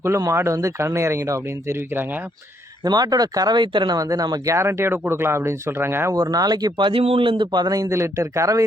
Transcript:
மாடு வந்து கண்ணு இறங்கிடும் அப்படின்னு தெரிவிக்கிறாங்க. இந்த மாட்டோட கறவை திறனை வந்து நம்ம கேரண்டியோட கொடுக்கலாம் அப்படின்னு சொல்கிறாங்க. ஒரு நாளைக்கு 13லேருந்து 15 லிட்டர் கறவை.